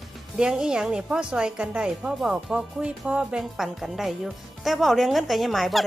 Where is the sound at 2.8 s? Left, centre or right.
Right.